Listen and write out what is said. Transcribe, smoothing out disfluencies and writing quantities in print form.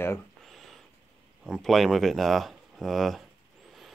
I'm playing with it now.